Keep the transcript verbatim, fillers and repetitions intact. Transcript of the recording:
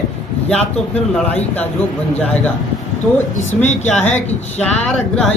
या तो फिर लड़ाई का योग बन जाएगा। तो इसमें क्या है कि चार ग्रह।